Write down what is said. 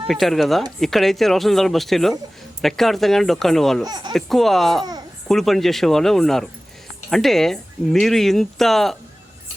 పెట్టారు కదా, ఇక్కడైతే రోషన్దార్ బస్తీలో రెక్కాడితే కానీ డొక్కని వాళ్ళు ఎక్కువ కూలి పని చేసే వాళ్ళు ఉన్నారు. అంటే మీరు ఇంత